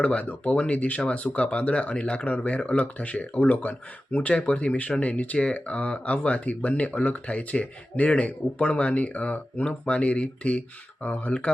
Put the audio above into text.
પડવા દો. પવનની દિશામાં સૂકા પાંદડા અને લાકડાનો વહેર અલગ થશે. અવલોકન: ઊંચાઈ પરથી મિશ્રણને નીચે આવવાથી બંને અલગ થાય છે. નિર્ણય: ઉણપવાની રીતથી હલકા.